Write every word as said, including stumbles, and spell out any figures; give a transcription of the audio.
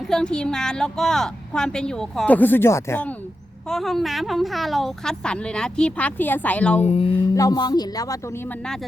เครื่องทีมงานแล้วก็ความเป็นอยู่ของ เจ้าคือสุดยอดแท้ วงเพราะห้องน้ำห้องท่าเราคัดสรรเลยนะ ที่พักที่อาศัยเรา เรามองเห็นแล้วว่าตรงนี้มันน่าจะ